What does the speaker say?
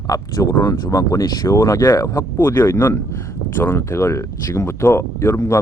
앞쪽으로는 조망권이 시원하게 확보되어 있는 전원주택을 지금부터 여러분과